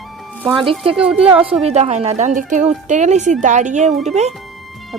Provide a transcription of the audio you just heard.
বাঁ দিক থেকে উঠলে অসুবিধা হয় না, ডান দিক থেকে উঠতে গেলে সে দাঁড়িয়ে উঠবে। আর